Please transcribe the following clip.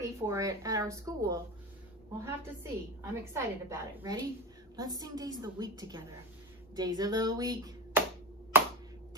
For it at our school. We'll have to see. I'm excited about it. Ready? Let's sing Days of the Week together. Days of the week.